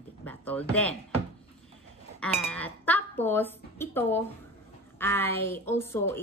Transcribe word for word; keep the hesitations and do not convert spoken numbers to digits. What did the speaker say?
Bottle din. Uh, tapos, ito ay also.